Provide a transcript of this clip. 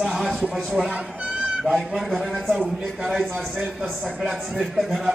हा शुभ सोहळा. गायकवाड घराण्याचा उल्लेख करायचा असेल तर सगळ्यात श्रेष्ठ घराणं.